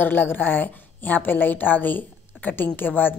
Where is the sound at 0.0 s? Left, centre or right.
Left.